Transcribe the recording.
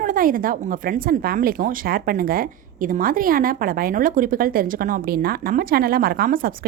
பயனுள்ளதாக இருந்தால் உங்கள் ஃப்ரெண்ட்ஸ் அண்ட் ஃபேமிலிக்கும் ஷேர் பண்ணுங்கள். இது மாதிரியான பல பயனுள்ள குறிப்புகள் தெரிஞ்சுக்கணும் அப்படின்னா நம்ம சேனலை மறக்காமல் சப்ஸ்கிரைப்.